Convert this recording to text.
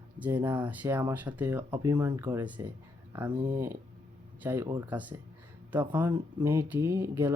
যে না, সে আমার সাথে অভিমান করেছে, আমি যাই ওর কাছে। তখন মেয়েটি গেল।